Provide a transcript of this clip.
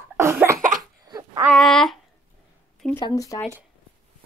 I think Sam just died.